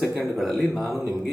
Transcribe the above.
ಸೆಕೆಂಡ್ಗಳಲ್ಲಿ ನಾನು ನಿಮಗೆ.